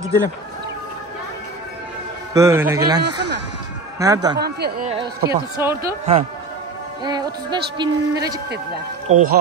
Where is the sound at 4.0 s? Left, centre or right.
Centre.